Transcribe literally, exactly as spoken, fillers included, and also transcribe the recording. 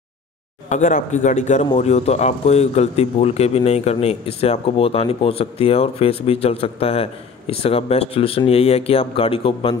अगर आपकी गाड़ी गर्म हो रही हो तो आपको ये गलती भूल के भी नहीं करनी, इससे आपको बहुत हानि पहुंच सकती है और फेस भी जल सकता है। इसका बेस्ट सोल्यूशन यही है कि आप गाड़ी को बंद।